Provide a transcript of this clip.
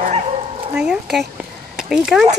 No, you're okay. Where are you going?